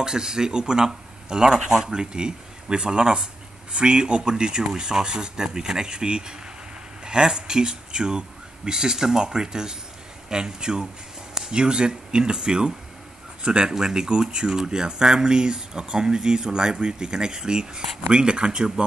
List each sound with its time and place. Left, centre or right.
0.0 s speech: right